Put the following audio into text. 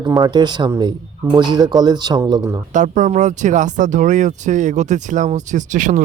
মাঠের সামনেই, মজিদা কলেজ সংলগ্ন। তারপর আমরা হচ্ছে রাস্তা ধরেই হচ্ছে এগোতে ছিলাম হচ্ছে স্টেশন।